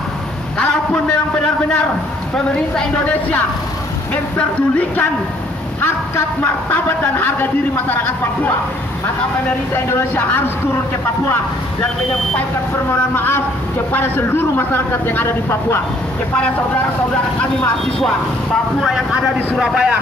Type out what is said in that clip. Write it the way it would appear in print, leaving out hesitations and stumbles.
Kalaupun memang benar-benar pemerintah Indonesia memperdulikan harkat, martabat, dan harga diri masyarakat Papua, maka pemerintah Indonesia harus turun ke Papua dan menyampaikan permohonan maaf kepada seluruh masyarakat yang ada di Papua, kepada saudara-saudara kami mahasiswa Papua yang ada di Surabaya.